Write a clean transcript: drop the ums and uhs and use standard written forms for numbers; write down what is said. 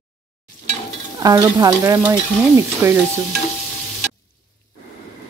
আৰু ভালদৰে মই এইখিনি মিক্স কৰি লৈছোঁ।